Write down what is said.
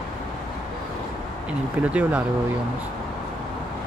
En el peloteo largo, digamos.